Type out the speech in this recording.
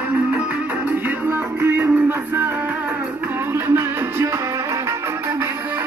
Yig'lab kuyinmasa og'rimaydi.